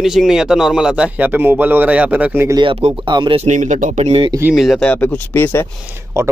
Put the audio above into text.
Finishing नहीं आता, normal आता है। यहाँ पे मोबाइल वगैरह यहाँ पे रखने के लिए आपको आर्मरेस्ट नहीं मिलता, टॉप एंड में ही मिल जाता है। यहाँ पे कुछ स्पेस है।